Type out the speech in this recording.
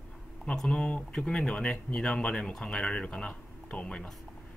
この局面ではね、二段バネも考えられるかなと思います。